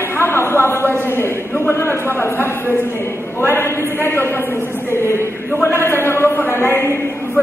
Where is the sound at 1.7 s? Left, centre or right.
Left.